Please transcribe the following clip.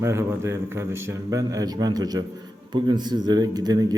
Merhaba değerli kardeşlerim, ben Ercüment Hoca. Bugün sizlere gideni